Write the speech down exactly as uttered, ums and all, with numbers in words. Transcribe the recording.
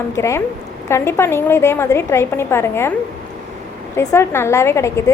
காமிக்கிறேன். கண்டிப்பாக நீங்களும் இதே மாதிரி ட்ரை பண்ணி பாருங்கள். ரிசல்ட் நல்லாவே கிடைக்கிது.